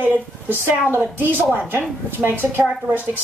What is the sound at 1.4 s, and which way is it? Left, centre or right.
A woman's voice, right.